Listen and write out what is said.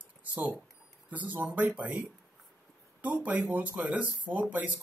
So this is 1 by pi. 2 pi whole square is 4 pi square.